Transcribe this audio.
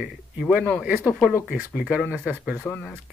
Y bueno, esto fue lo que explicaron estas personas.